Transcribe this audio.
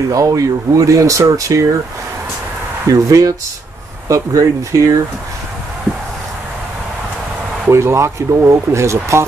All your wood inserts here, your vents upgraded here. Way to lock your door open, has a pocket.